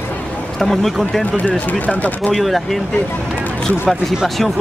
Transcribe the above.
Estamos muy contentos de recibir tanto apoyo de la gente, su participación fue